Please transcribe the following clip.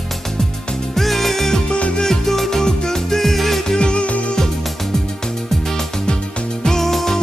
E me deito no cantinho.